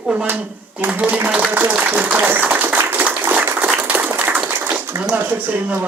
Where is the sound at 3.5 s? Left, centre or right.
Right.